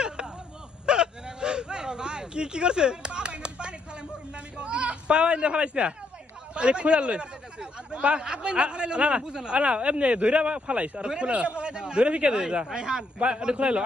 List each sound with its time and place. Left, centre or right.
0.9 s a sound: right
6.5 s speech: right
12.6 s speech: centre